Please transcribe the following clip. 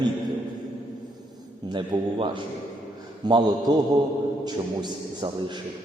Помітив, не був уважним. Мало того, чомусь залишив.